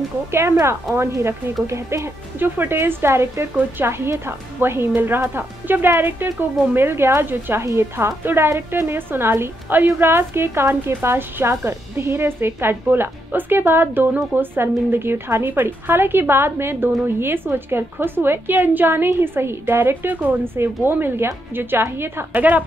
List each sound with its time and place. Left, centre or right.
0.3 s a woman's voice: right
2.4 s a woman's voice: right
22.3 s a woman's voice: right